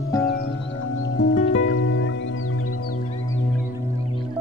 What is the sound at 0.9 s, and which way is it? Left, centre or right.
Music, left.